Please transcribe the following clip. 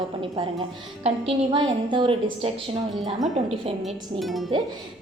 பண்ணி பாருங்கள். கண்டினியூவாக எந்த ஒரு டிஸ்ட்ராக்ஷனும் இல்லாமல் 25 மினிட்ஸ் நீங்கள் வந்து.